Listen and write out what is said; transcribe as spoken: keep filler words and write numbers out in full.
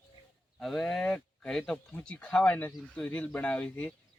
હવે ઘરે તો ફૂંચી ખાવાય નથી, તું રીલ બનાવી છે.